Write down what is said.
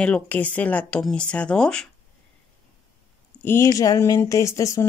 Lo que es el atomizador. Y realmente esta es una